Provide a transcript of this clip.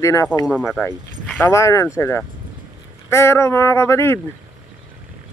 Na akong mamatay. Tawanan sila. Pero mga kapatid,